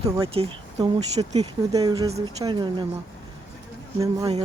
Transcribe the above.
Тому що тих людей вже, звичайно, нема. Немає.